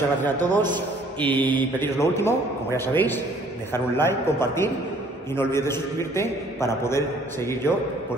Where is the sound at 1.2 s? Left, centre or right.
Centre.